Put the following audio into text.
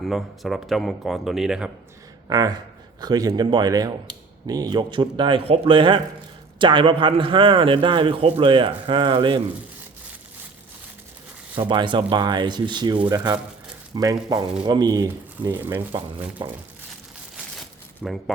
เนาะสำหรับเจ้ามังกรตัวนี้นะครับ เคยเห็นกันบ่อยแล้ว นี่ยกชุดได้ครบเลยฮะ จ่ายมา1,500เนี่ยได้ไปครบเลยอ่ะ5เล่ม สบายสบายชิวๆนะครับ แมงป่องก็มีนี่แมงป่องแมงป่อง แมงป่อง